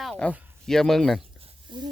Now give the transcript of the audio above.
เอาเฮียมึงนั่น